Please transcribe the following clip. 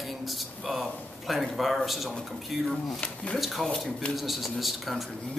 Planting viruses on the computer. You know, it's costing businesses in this country.